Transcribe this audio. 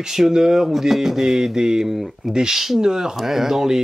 Collectionneurs ou des chineurs dans les.